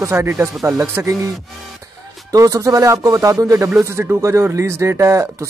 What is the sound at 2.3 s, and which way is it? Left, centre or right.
Speech, right.